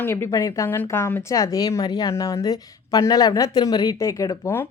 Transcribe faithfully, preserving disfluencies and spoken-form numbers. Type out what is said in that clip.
எப்படி பண்ணியிருக்காங்கன்னு காமிச்சு அதே மாதிரியே அண்ணா வந்து பண்ணலை அப்படின்னா திரும்ப ரீடேக் எடுப்போம்.